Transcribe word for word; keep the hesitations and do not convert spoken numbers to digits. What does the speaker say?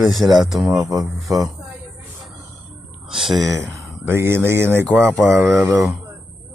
This shit out the motherfucker before. Shit. They getting, they getting their guap out of there though.